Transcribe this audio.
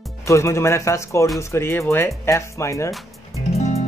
तो इसमें जो मैंने first chord use करी है वो है F minor.